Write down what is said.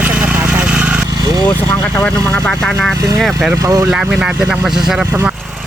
Uusok ang katawan ng mga bata natin ngayon, pero paulamin natin ang masasarap na mga.